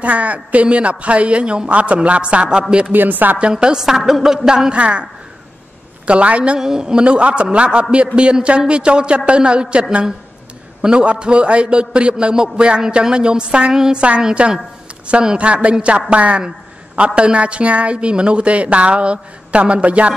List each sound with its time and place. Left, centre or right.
0.0 s a woman's voice: right
2.9 s speech: right
3.3 s a woman's voice: right
4.7 s a woman's voice: right
6.0 s a woman's voice: right
6.6 s a man's voice: centre
7.1 s a woman's voice: right
13.9 s a woman's voice: right
15.3 s a woman's voice: right